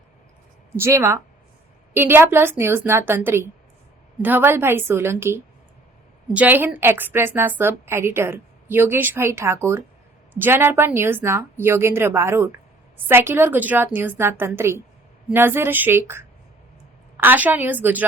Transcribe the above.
જેમાં India plus ન્યૂઝના તંત્રી Dhavalbhai Solanki, જય હિન્દ એક્સપ્રેસના સબ editor યોગેશભાઈ Thakor, Janarpan ન્યૂઝના Yogendra Barot, secular Gujarat ન્યૂઝના તંત્રી Nazeer Sheikh, આશા news Gujarat.